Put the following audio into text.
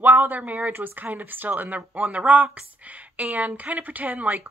while their marriage was kind of still on the rocks, and kind of pretend like